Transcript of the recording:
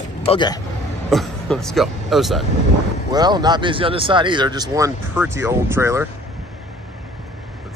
Okay, let's go. Other side. Well, not busy on this side either. Just one pretty old trailer.